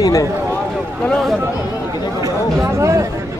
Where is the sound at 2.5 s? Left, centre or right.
Right.